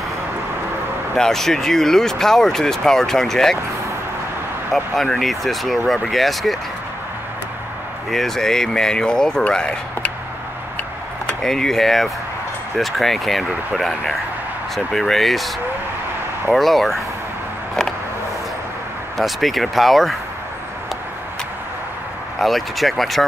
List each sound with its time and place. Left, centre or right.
1.1 s speech: centre
4.7 s speech: centre
8.1 s speech: centre
11.4 s speech: centre
16.5 s speech: centre
19.1 s speech: centre
22.4 s speech: centre